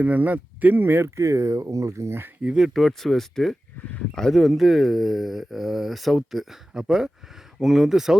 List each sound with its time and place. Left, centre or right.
0.0 s speech: right
1.0 s speech: right
2.4 s speech: centre
2.7 s speech: centre